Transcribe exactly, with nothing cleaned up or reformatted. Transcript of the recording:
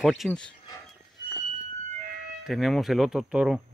Hutchins. Tenemos el otro toro.